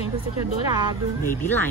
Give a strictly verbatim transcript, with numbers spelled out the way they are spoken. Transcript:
Esse aqui é dourado. Maybelline.